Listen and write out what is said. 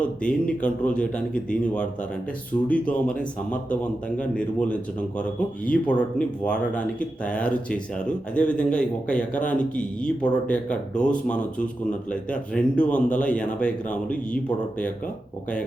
దేన్ని కంట్రోల్ చేయడానికి దీన్ని వాడతారంటే సుడిదోమని సమర్థవంతంగా నిర్మూలించడం కొరకు ఈ ప్రొడక్ట్ ని వాడడానికి తయారు చేశారు. అదేవిధంగా ఒక ఎకరానికి ఈ ప్రొడక్ట్ యొక్క డోస్ మనం చూసుకున్నట్లయితే 280 గ్రాములు ఈ ప్రొడక్ట్ యొక్క ఒక.